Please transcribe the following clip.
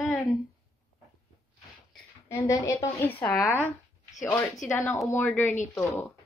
And then, itong isa, si Dan ang umorder nito.